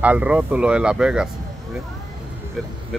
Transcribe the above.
Al rótulo de Las Vegas. ¿Sí? Mira.